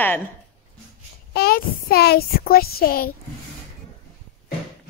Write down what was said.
It's so squishy.